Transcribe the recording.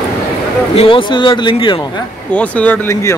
ഈ ഓസ് ഇതുമായിട്ട് ലിങ്ക് ചെയ്യണോ? ഓസ് ഇതുമായിട്ട് ലിങ്ക് ചെയ്യണോ?